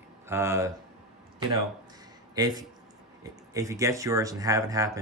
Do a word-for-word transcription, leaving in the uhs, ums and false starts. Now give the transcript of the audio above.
Uh, you know, if, if you get yours and haven't happened.